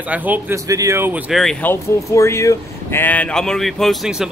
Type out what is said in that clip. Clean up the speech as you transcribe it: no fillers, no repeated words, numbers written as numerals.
I hope this video was very helpful for you, and I'm going to be posting some